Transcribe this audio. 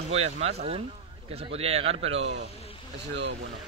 Boyas más aún, que se podría llegar, pero ha sido bueno.